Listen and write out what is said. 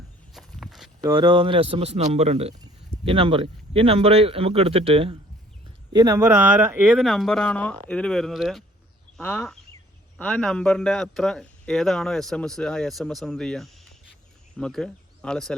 ഓരോന്നിനും SMS നമ്പറുണ്ട്. ഈ number നമുക്ക് എടുത്തിട്ട് ഈ നമ്പർ ആരാ, ഏത് നമ്പറാണോ ഇതിൽ വരുന്നത്, ആ നമ്പറിന്റെ അത്ര ഏതാണോ SMS, ആ SMS എന്ത് ചെയ്യുക, നമുക്ക് ആളെ.